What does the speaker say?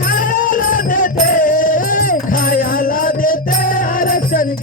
खायला देते, खायला देते आरक्षण.